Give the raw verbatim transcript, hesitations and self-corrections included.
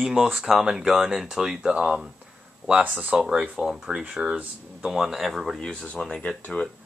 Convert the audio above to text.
The most common gun until you, the um, last assault rifle, I'm pretty sure, is the one that everybody uses when they get to it.